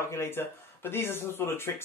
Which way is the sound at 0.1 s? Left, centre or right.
Left.